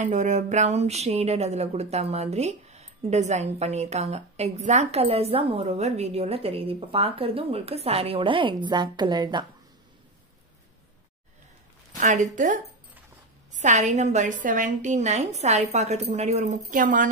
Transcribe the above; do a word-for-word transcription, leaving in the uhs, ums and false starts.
And ஒரு brown shaded அதில் கொடுத்த மாதிரி டிசைன் பண்ணியிருக்காங்க. எக்ஸாக்ட் கலர்ஸ் தான் மோர் ஓவர் வீடியோவில் தெரியுது. இப்போ பார்க்கறது உங்களுக்கு சாரியோட எக்ஸாக்ட் கலர் தான். அடுத்து saree number seventy nine. Saree பார்க்கறதுக்கு முன்னாடி ஒரு முக்கியமான